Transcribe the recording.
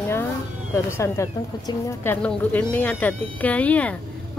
Barusan datang kucingnya dan nunggu ini ada 3 ya.